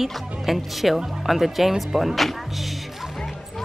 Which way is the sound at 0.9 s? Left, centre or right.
Centre.